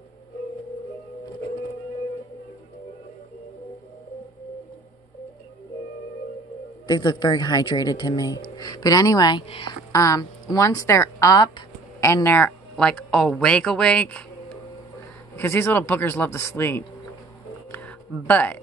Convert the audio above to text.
They look very hydrated to me. But anyway, once they're up and they're like awake, awake, because these little boogers love to sleep. But